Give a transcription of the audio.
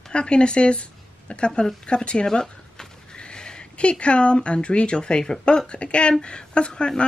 Happiness is a cup of tea and a book. Keep calm and read your favourite book. Again, that's quite nice.